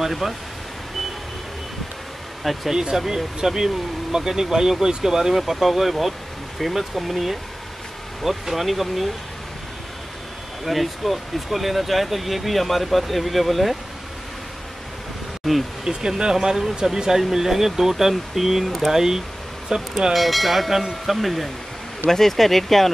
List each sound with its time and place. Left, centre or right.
0.0 s speech: centre
2.7 s speech: right
7.0 s speech: centre
10.6 s speech: centre
15.5 s speech: centre
15.8 s speech: right
16.5 s speech: centre
20.1 s speech: centre